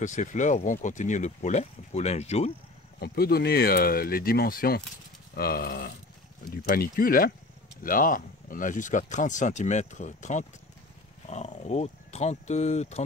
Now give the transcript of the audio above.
Ces fleurs vont contenir le pollen jaune. On peut donner les dimensions du panicule. Hein. Là, on a jusqu'à 30 cm, 30 en haut, 30,